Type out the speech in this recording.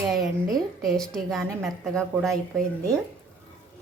అండి, టేస్టీగానే మెత్తగా కూడా అయిపోయింది.